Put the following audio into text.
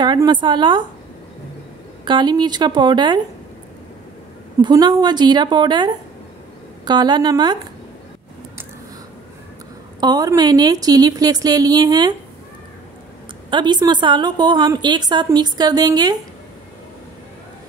चाट मसाला, काली मिर्च का पाउडर, भुना हुआ जीरा पाउडर, काला नमक और मैंने चिली फ्लेक्स ले लिए हैं। अब इस मसालों को हम एक साथ मिक्स कर देंगे।